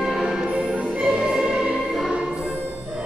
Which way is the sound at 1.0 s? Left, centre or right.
Centre.